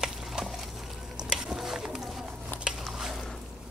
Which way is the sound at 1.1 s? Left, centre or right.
Centre.